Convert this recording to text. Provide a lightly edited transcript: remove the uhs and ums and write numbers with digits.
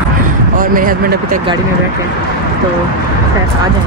और मेरे हस्बैंड अभी तक गाड़ी में बैठे हैं, तो खैर आ जाएंगे।